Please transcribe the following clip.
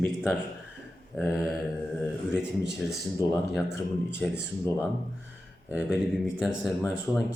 Miktar üretim içerisinde olan, yatırımın içerisinde olan, belli bir miktar sermayesi olan.